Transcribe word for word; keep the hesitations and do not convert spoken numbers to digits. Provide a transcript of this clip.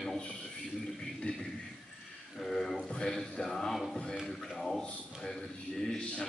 Sur ce film depuis le début, euh, auprès de Didar, auprès de Klaus, auprès d'Olivier. Je tiens.